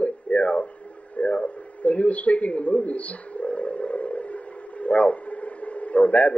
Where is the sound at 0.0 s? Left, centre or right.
Left.